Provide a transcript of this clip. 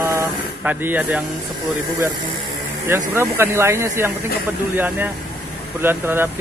Tadi ada yang 10.000 biar yang sebenarnya bukan nilainya sih, yang penting kepeduliannya, kepedulian terhadap.